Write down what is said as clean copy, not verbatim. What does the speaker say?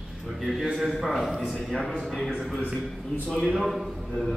Lo que yo quiero hacer es para diseñarlo, se tiene que hacer, por decir, un sólido de